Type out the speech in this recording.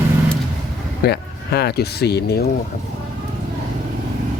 เนี่ย 5.4 นิ้วครับ